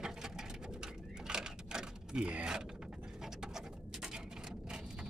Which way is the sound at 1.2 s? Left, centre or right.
Centre.